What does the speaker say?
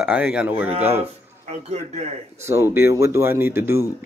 I ain't got nowhere to go. Have a good day. So then what do I need to do?